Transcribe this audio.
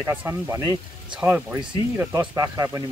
छन् भने 6 भैँसी र 10 बाख्रा पनि।